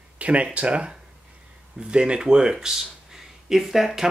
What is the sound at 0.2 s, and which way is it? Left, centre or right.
Speech, right.